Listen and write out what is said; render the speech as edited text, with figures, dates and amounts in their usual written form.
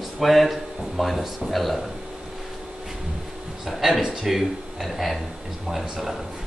Squared minus 11. So m is 2 and n is minus 11.